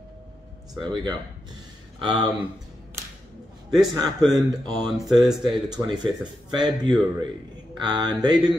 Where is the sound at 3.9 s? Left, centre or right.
Centre.